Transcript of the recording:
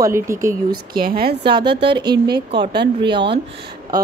Quality के use किए हैं। ज़्यादातर इनमें कॉटन, रेयॉन,